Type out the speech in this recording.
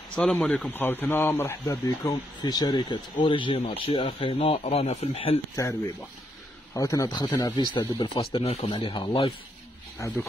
السلام عليكم خاوتنا، مرحبا بكم في شركة Original chez أخينا. رانا في المحل تاع رويبة. خاوتنا دخلتنا فيستا double face، درنا لكم عليها live. عندكم.